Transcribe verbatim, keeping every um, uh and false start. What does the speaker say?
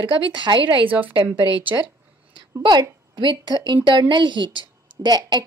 With high rise of temperature but with internal heat. The